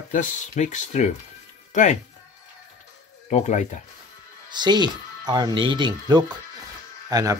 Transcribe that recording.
This mix through. Okay, talk later. See, I'm kneading, look, and I